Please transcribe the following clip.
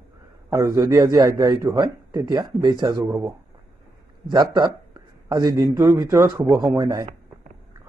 আৰু যদি আজি আৰ্দ্ৰা ঋতু হয়, তেতিয়া বেইচা যোগ হ'ব। যাত্ৰাত আজি দিনটোৰ ভিতৰত শুভ সময় নাই।